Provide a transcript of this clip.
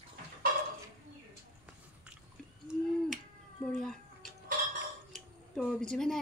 बरिया। थ' बिदिबाय।